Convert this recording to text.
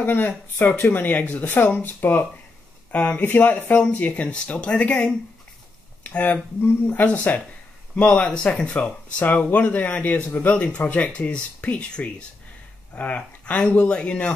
Going to throw too many eggs at the films, but if you like the films, you can still play the game. As I said, more like the second film. So one of the ideas of a building project is Peachtrees. I will let you know